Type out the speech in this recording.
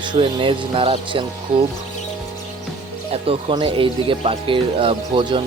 শুয়ে নেজ নাড়াচ্ছেন খুব। এতক্ষণে এইদিকে পাখির ভোজন।